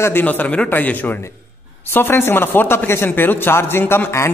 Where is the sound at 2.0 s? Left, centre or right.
Left.